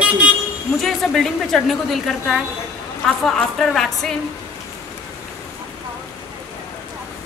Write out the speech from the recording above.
मुझे ऐसा बिल्डिंग पे चढ़ने को दिल करता है आफ्टर वैक्सीन।